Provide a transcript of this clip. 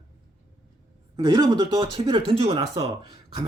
그러니까 여러분들도 채비를 던지고 나서.